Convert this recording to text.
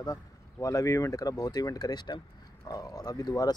था वाला भी इवेंट करा, बहुत इवेंट करे इस टाइम। और अभी दोबारा।